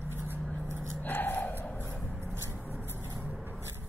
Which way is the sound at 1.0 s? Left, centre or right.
Left.